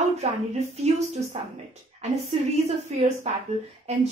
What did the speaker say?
Rani refused to submit, and a series of fierce battles